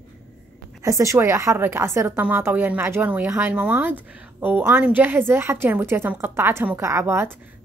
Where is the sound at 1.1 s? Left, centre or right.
Right.